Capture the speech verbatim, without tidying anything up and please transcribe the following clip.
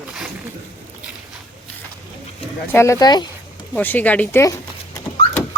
চলো তাই বসি গাড়িতে।